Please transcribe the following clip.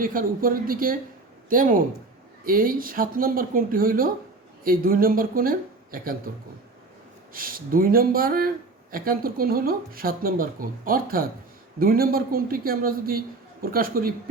রেখার উপরের দিকে, তেমন এই 7 নম্বর কোণটি হইল এই 2 নম্বর কোণের একান্তর কোণ। 2 নম্বরের একান্তর কোণ হলো 7 নম্বর কোণ। অর্থাৎ 2 নম্বর কোণটিকে আমরা যদি প্রকাশ করি।